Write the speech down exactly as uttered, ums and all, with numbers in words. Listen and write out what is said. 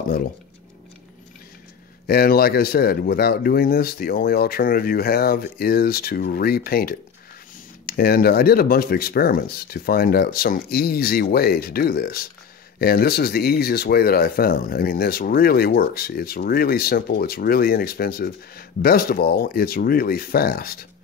Metal. And like I said, without doing this, the only alternative you have is to repaint it. And I did a bunch of experiments to find out some easy way to do this. And this is the easiest way that I found. I mean, this really works. It's really simple. It's really inexpensive. Best of all, it's really fast.